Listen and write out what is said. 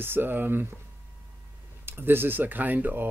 This is a kind